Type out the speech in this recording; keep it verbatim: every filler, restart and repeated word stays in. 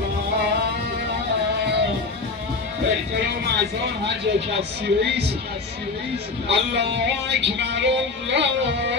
احترام اذان هر جا کسی است. الله اکبر الله.